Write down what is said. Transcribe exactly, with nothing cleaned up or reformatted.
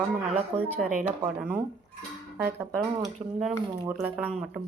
குழம்பு நல்லா கொதிச்சு வரையில் போடணும். அதுக்கப்புறம் சுண்டலும் உருளைக்கிழங்கு மட்டும்.